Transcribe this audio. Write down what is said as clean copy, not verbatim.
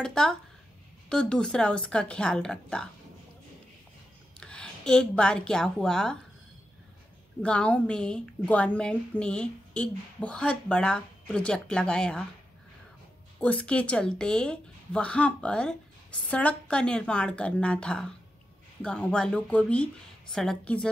पड़ता तो दूसरा उसका ख्याल रखता। एक बार क्या हुआ, गांव में गवर्नमेंट ने एक बहुत बड़ा प्रोजेक्ट लगाया। उसके चलते वहाँ पर सड़क का निर्माण करना था। गांव वालों को भी सड़क की।